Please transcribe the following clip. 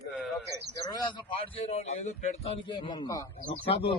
20 అసలు పాడు చేయరు వాళ్ళు, ఏదో పెడతానికే మొక్క.